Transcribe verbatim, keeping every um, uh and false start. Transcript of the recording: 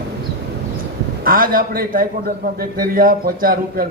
આજ આપણે ટાઇકોડર્મા બેક્ટેરિયા પચાસ રૂપિયા.